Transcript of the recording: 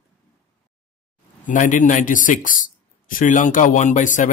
1996, Sri Lanka won by 7